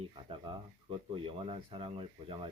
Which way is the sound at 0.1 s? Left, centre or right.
Centre.